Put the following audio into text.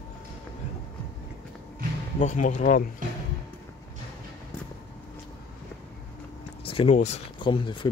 Mach mal Raden. Es geht los. Komm, den Film.